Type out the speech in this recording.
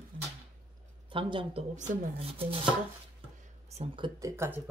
당장 또 없으면 안 되니까 우선 그때까지.